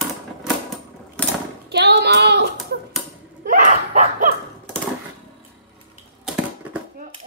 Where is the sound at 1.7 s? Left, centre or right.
Right.